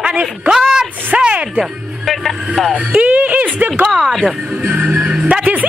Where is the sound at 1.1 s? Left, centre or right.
Right.